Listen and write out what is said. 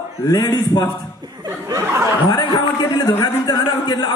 Ladies first. हरेक ठाउँमा केटीले धोका दिन्छ भनेर अब केटीले।